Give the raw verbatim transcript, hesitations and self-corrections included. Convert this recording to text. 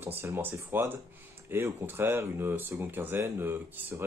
Potentiellement assez froide, et au contraire une seconde quinzaine qui serait